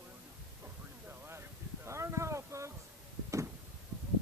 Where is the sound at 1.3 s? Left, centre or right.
Right.